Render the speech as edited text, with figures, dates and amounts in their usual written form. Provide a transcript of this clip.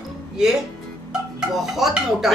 ये बहुत मोटा।